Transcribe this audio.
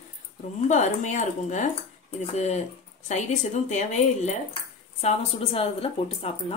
ரொம்ப அருமையாக இருக்குங்க. இதுக்கு சைடிஷ் எதுவும் தேவையே இல்லை. சாதம் சுடு சாதத்தில் போட்டு சாப்பிட்லாம்.